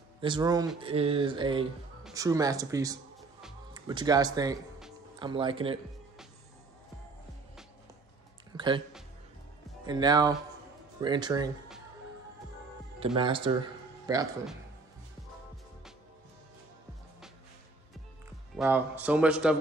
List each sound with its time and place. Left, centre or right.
0.2 s speech: centre
8.5 s speech: centre
9.8 s speech: centre
13.0 s speech: centre
18.6 s speech: centre